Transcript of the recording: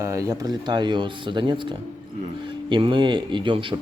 Я прилетаю с Донецка, и мы идем.